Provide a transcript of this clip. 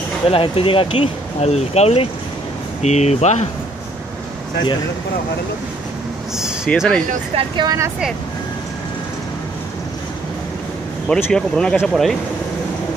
Entonces la gente llega aquí al cable y baja. ¿Sabes para bajar el otro? Sí, esa ¿Al hostal qué van a hacer? Bueno, es que iba a comprar una casa por ahí.